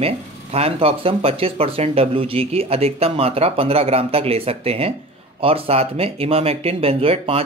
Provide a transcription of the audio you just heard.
में थायमथॉक्सम 25% WG की अधिकतम मात्रा 15 ग्राम तक ले सकते हैं और साथ में इमामेक्टिन बेंजोएट 5